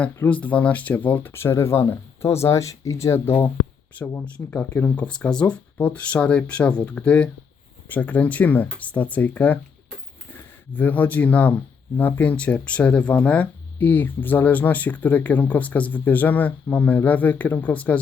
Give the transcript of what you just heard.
plus 12 V przerywane. To zaś idzie do przełącznika kierunkowskazów pod szary przewód. Gdy przekręcimy stacyjkę, wychodzi nam napięcie przerywane i w zależności, który kierunkowskaz wybierzemy, mamy lewy kierunkowskaz.